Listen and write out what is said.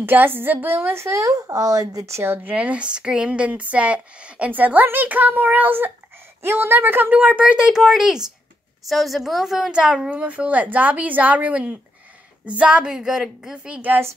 Gus Zoboomafoo, all of the children screamed and said, "Let me come or else you will never come to our birthday parties." So Zoboomafoo and Zoboomafoo let Zabi, Zaru, and Zabu go to Goofy, Gus,